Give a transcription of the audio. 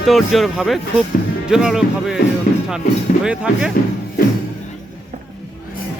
তোড়জোড়ভাবে, খুব জোরালোভাবে এই অনুষ্ঠান হয়ে থাকে।